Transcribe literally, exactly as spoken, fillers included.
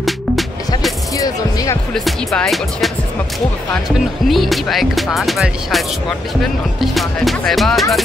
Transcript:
Ich habe jetzt hier so ein mega cooles E-Bike und ich werde das jetzt mal Probe fahren. Ich bin noch nie E-Bike gefahren, weil ich halt sportlich bin und ich fahre halt selber dann.